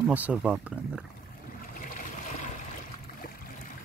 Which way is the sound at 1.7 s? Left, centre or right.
Left.